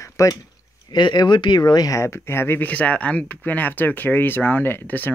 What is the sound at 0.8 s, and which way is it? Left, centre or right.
Speech, left.